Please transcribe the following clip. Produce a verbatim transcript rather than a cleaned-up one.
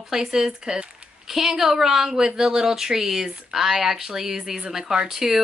Places, because can't go wrong with the little trees. I actually use these in the car too.